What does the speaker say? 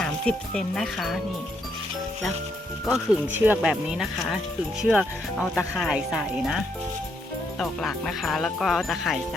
30 เซนนะคะนี่ แล้วก็ขึงเชือกแบบนี้นะคะ ขึงเชือกเอาตะข่ายใส่นะ ตอกหลักนะคะ แล้วก็เอาตะข่ายใส่